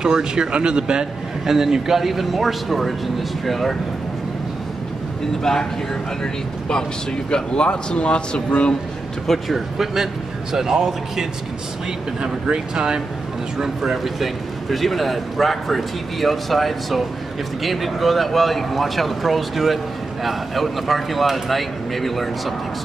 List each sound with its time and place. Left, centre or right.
0.0 s speech: right
1.4 s a man's voice: centre
5.4 s speech: centre
7.2 s speech: left
9.5 s a man's voice: centre
12.2 s speech: right
14.0 s a man's voice: centre